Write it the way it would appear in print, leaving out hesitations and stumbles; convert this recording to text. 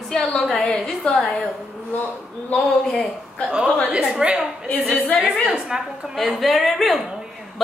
See how long her hair is. This is all her hair. Long, long hair. Oh, it's real. It's very real. It's not gonna come out. It's very real. Oh, yeah.